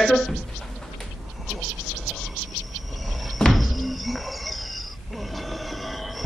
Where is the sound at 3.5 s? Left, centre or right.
Centre.